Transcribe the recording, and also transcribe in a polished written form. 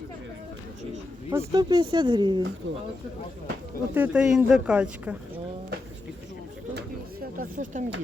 По 150 гривен. Вот это индокачка. 150, а що ж там є?